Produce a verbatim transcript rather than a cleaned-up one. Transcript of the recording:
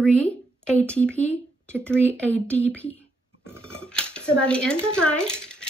three A T P to three A D P. So by the end of my